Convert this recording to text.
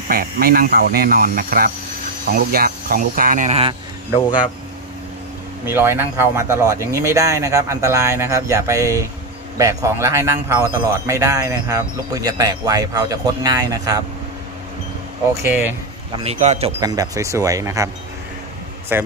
8ไม่นั่งเพลาแน่นอนนะครับ ของลูกค้าเนี่ยนะฮะดูครับ มีรอยนั่งเพลามาตลอดอย่างนี้ไม่ได้นะครับ อันตรายนะครับ อย่าไป แบกของแล้วให้นั่งเพลาตลอดไม่ได้นะครับ ลูกปืนจะแตกไวเพลาจะคดง่ายนะครับ โอเค ลำนี้ก็จบกันแบบสวยๆนะครับ เสริม